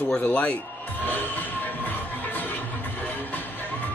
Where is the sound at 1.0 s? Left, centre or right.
Left.